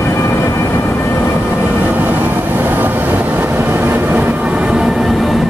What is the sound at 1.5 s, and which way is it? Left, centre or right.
Vehicle, right.